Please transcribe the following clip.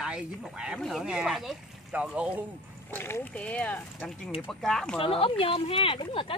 Đây dính một ẻm nữa nha. Trời ơi. Ủa kìa. Đang chuyên nghiệp bắt cá mà. Sao nó ốm nhôm ha, đúng là cá.